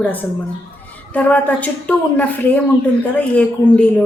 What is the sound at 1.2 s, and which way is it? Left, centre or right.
A woman's voice, centre.